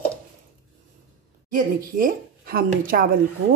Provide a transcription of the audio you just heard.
ये देखिए, हमने चावल को